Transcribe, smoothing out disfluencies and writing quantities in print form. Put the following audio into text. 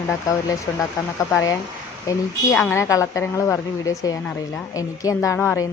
ഉണ്ടാക്കാം, 1 ലക്ഷം ഉണ്ടാക്കാം എന്നൊക്കെ പറയാൻ എനിക്ക് അങ്ങനെ കള്ളത്തരങ്ങൾ പറഞ്ഞ് വീഡിയോ ചെയ്യാൻ അറിയില്ല. എനിക്ക് എന്താണോ അറിയുന്നത്.